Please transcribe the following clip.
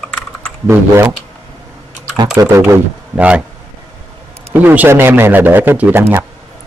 Video HTTP. Rồi cái username này là để các chị đăng nhập.